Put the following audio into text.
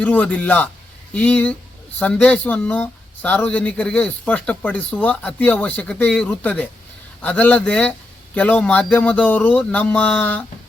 ಇರುವುದಿಲ್ಲ. ಈ ಸಂದೇಶವನ್ನು ಸಾರ್ವಜನಿಕರಿಗೆ ಸ್ಪಷ್ಟಪಡಿಸುವ ಅತಿ ಅವಶ್ಯಕತೆ ಇರುತ್ತದೆ. ಅದಲ್ಲದೆ ಕೆಲವು ಮಾಧ್ಯಮದವರು ನಮ್ಮ.